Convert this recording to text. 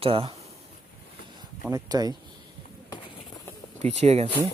এটা অনেকটাই পিছিয়ে গেছে।